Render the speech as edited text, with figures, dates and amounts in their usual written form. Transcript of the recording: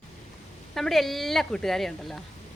നമ്മുടെ എല്ലാ കൂട്ടുകാരെയും ഉണ്ടല്ലോ.